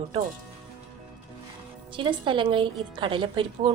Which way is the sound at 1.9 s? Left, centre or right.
Right.